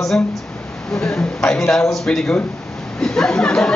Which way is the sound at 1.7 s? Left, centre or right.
Centre.